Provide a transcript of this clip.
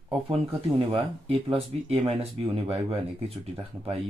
Upon कति हुने भयो? A plus b, a minus b हुने भयो भने एकैचोटि राख्न पाइयो।